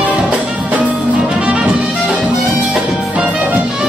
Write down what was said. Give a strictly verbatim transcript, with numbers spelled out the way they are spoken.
(no speech)